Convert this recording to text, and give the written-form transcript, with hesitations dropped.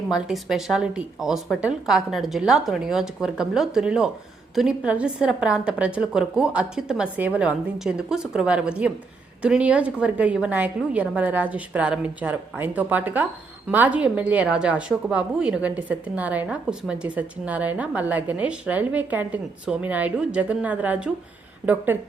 Multi speciality hospital Kakinada జిల్లా తుని నియోజకవర్గంలో తునిలో తుని పరిసర ప్రాంత ప్రజల కొరకు అత్యుత్తమ సేవలు అందించేందుకు శుక్రవారం ఉదయం తుని నియోజకవర్గ యువ నాయకులు యనమల రాజేష్ ప్రారంభించారు. ఆయనతో పాటుగా మాజీ MLA Raja Ashok Babu, Inuganti Satyanarayana, Kusumanchi Satyanarayana, Malla Ganesh, railway canteen Sominaidu, Jagannatharaju, doctor.